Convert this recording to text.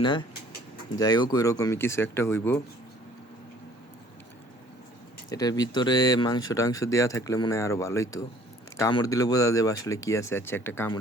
না, যাই হোক ওই রকমই কিছু একটা হইব। এটার ভিতরে মাংস টাংস দেওয়া থাকলে মনে হয় আরো ভালোই তো। কামড় দিলে বোঝা যাবে আসলে কি আছে। আচ্ছা, একটা কামড়।